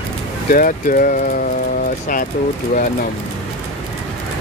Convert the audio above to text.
Dadah 126.